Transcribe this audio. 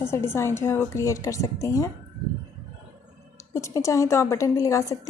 सा डिज़ाइन जो है वो क्रिएट कर सकती हैं। कुछ में चाहें तो आप बटन भी लगा सकती।